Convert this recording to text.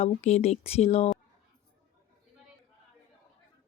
বাবুকে দেখছিল।